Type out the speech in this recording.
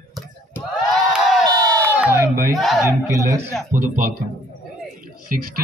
Point by Gym Killers Pudupakkam. 60.